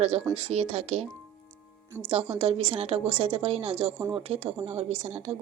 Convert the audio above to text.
যখন শুয়ে থাকে তখন তো আর বিছানাটা গোছাইতে পারি না, যখন ওঠে তখন আবার বিছানাটা।